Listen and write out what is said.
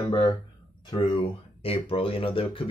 Through April. You know, there could